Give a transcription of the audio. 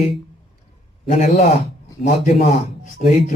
ನನ್ನೆಲ್ಲ ಮಾಧ್ಯಮ ಸ್ನೇಹಿತರು.